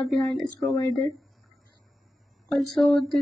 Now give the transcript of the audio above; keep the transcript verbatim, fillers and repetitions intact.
Behind is provided. Also, this.